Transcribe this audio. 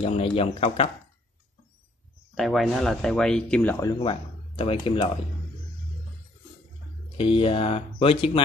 Dòng này dòng cao cấp. Tay quay nó là tay quay kim loại luôn các bạn, tay quay kim loại. Thì với chiếc máy.